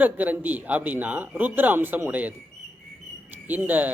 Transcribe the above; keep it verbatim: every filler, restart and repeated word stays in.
கிரந்தி அப்படின்னா ருத்ர அம்சம் உடையது. இந்த.